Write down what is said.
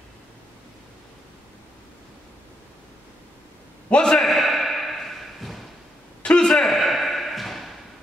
One set, two set.